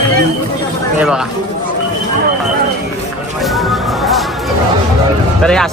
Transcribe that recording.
हे बघा. तर हे.